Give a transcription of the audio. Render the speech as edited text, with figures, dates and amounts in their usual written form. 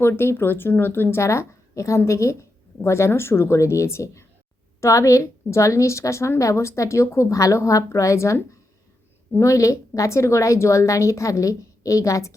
পড়তেই প্রচুর নতুন চারা এখান থেকে গজানো শুরু করে দিয়েছে। টবের জল নিষ্কাশন ব্যবস্থাটিও খুব ভালো হওয়া প্রয়োজন, নইলে গাছের গোড়ায় জল দাঁড়িয়ে থাকলে এই গাছ।